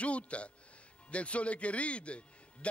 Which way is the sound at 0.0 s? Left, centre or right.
Left.